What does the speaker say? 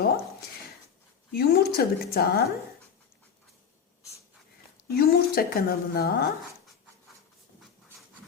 Yumurtalıktan yumurta kanalına.